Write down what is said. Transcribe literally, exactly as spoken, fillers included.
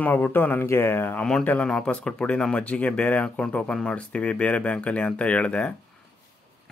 ಮಾಡಿಬಿಟ್ಟು ನನಗೆ ಅಮೌಂಟೆಲ್ಲ ವಾಪಸ್ ಕೊಟ್ಬಿಡಿ, ನಮ್ಮ ಅಜ್ಜಿಗೆ ಬೇರೆ ಅಕೌಂಟ್ ಓಪನ್ ಮಾಡಿಸ್ತೀವಿ ಬೇರೆ ಬ್ಯಾಂಕಲ್ಲಿ ಅಂತ ಹೇಳಿದೆ.